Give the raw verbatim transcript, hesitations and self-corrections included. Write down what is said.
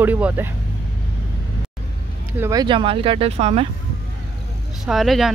थोड़ी बहुत है। लो भाई, जमाल कैटल फार्म है, सारे जानवर।